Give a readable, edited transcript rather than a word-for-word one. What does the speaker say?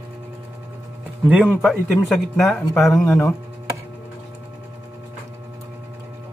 Hindi yung itim sa gitna, parang ano.